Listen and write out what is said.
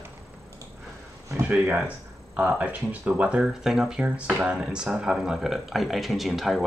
Let me show you guys. I've changed the weather thing up here, so then instead of having like I changed the entire